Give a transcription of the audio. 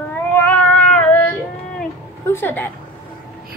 Who said that?